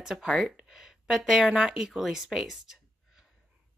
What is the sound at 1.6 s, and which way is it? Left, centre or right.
A woman's voice, centre.